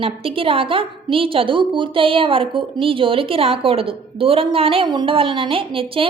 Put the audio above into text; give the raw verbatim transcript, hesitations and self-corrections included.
జ్ఞప్తికి రాగా నీ చదువు పూర్తయ్యేవరకు నీ జోలికి రాకూడదు, దూరంగానే ఉండవలెననే నిశ్చయం.